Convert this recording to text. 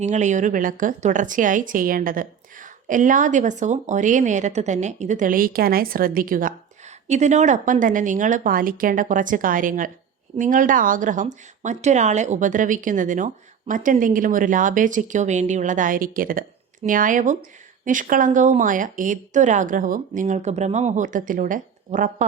നിങ്ങൾ ഈ ഒരു വിളക്ക് തുടർച്ചയായി ചെയ്യേണ്ടത്. എല്ലാ ദിവസവും ഒരേ നേരത്ത് തന്നെ ഇത് തെളിയിക്കാനായി ശ്രദ്ധിക്കുക. ഇതിനോടൊപ്പം തന്നെ നിങ്ങൾ പാലിക്കേണ്ട കുറച്ച് കാര്യങ്ങൾ. നിങ്ങളുടെ ആഗ്രഹം മറ്റൊരാളെ ഉപദ്രവിക്കുന്നതിനോ മറ്റെന്തെങ്കിലും ഒരു ലാഭേച്ഛയ്ക്കോ വേണ്ടിയുള്ളതായിരിക്കരുത്. ന്യായവും നിഷ്കളങ്കവുമായ ഏതൊരാഗ്രഹവും നിങ്ങൾക്ക് ബ്രഹ്മമുഹൂർത്തത്തിലൂടെ.